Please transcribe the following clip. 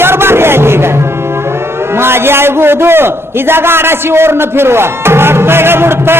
बारी आली काय? माझी आई गोदू, हिचा गाडा शिवरनं फिरवा. वाटतंय का बुडतंय?